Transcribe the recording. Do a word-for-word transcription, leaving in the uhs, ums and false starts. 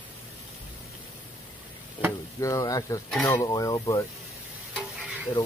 There we go. Actually, it's canola oil, but it'll